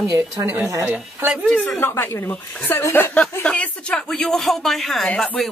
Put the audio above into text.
You turn it on your head. Yeah. Hello, producer, not about you anymore. So look, here's the joke. Will you all hold my hand? Yes. Like